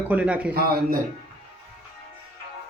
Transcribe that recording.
ખોલી નાખી છે? હા, એમને.